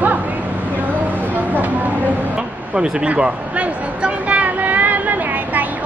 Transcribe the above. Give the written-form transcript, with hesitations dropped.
媽咪食邊個啊？媽咪食中間啦，媽咪係第二個。